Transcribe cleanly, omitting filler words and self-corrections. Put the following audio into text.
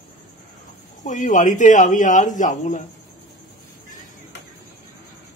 ওই বাড়িতে আমি আর যাব না।